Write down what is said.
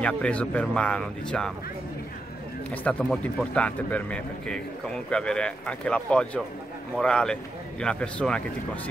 Mi ha preso per mano, diciamo. È stato molto importante per me perché comunque avere anche l'appoggio morale di una persona che ti consiglia.